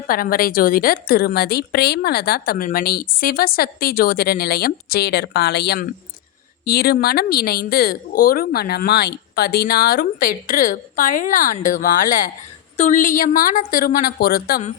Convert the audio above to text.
பரம்பரை ஜோதிடர் திருமதி பிரேமலதா தமிழ்மணி, சிவசக்தி ஜோதிட நிலையம், ஜேடர்பாளையம். இரு மனம் இணைந்து ஒரு மனமாய் 16 பெற்று பல்லாண்டு வாழ துல்லியமான திருமண பொருத்தம்.